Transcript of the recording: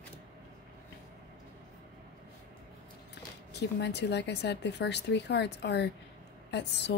Keep in mind too, like I said, the first three cards are at